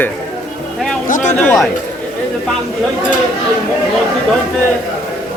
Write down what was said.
তা তো হয়। এই যে পান্দি হয়েছে, এই মসজিদ হয়েছে।